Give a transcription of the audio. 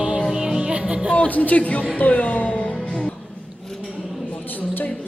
아, 진짜 귀엽다, 야. 와, 진짜 예쁘다.